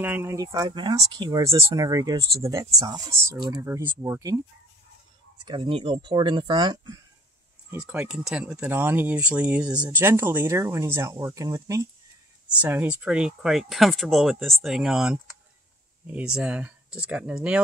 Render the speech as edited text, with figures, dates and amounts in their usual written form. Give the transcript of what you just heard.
N95 mask. He wears this whenever he goes to the vet's office or whenever he's working. It's got a neat little port in the front. He's quite content with it on. He usually uses a GentleLeader when he's out working with me. So he's pretty quite comfortable with this thing on. He's just gotten his nails.